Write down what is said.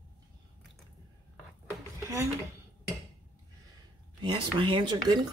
Okay. Yes, my hands are good and